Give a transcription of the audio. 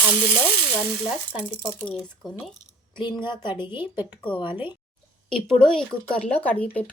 అందులో 1 గ్లాస్ కందిపప్పు వేసుకొని క్లీన్గా కడిగి పెట్టుకోవాలి. ఇప్పుడు ఈ కుక్కర్లో కడిగి.